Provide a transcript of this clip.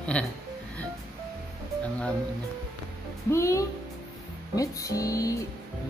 Ang amo niya. Mi! Mitzi!